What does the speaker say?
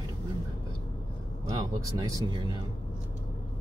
I don't remember, but wow, looks nice in here now.